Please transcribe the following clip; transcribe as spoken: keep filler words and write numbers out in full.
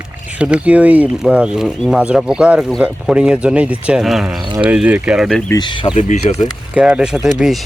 শুধু কি ওই আহ, মাজরা পোকা আর ফড়িং এর জন্যই দিচ্ছেন? হ্যাঁ হ্যাঁ, আর এই যে ক্যারাটে বিষ, সাথে বিষ আছে। ক্যারাটের সাথে বিষ।